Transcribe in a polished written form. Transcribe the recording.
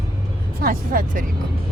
사시사철이고.